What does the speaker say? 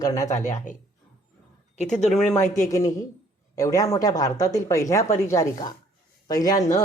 करण्यात आले आहे. किती दुर्मिळ माहिती आहे की नाही? एवढ्या मोठ्या भारतातील पहिल्या परिचारिका, पहिल्या.